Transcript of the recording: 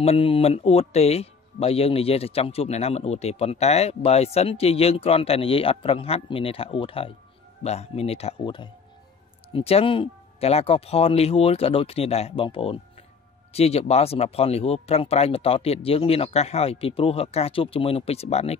មិនអួតទេបើយើងនិយាយថាចង់ជួបអ្នកណាមិនអួតទេប៉ុន្តែបើសិនជាយើងគ្រាន់តែនិយាយអត់ប្រឹងហាត់មានន័យថាអួតហើយបាទមានន័យថាអួតហើយអញ្ចឹងកីឡាករផនលីហួរក៏ដូចគ្នាដែរបងប្អូនជាយោបល់សម្រាប់ផនលីហួរប្រឹងប្រែងបន្តទៀតយើងមានឱកាសហើយពីព្រោះការជួបជាមួយនឹងពេជ្រសម្បត្តិនេះ។